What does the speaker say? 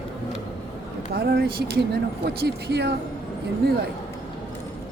발화를 시키면 꽃이 피야 열매가.